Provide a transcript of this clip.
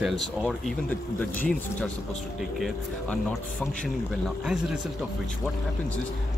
Cells or even the genes which are supposed to take care are not functioning well now. As a result of which, what happens is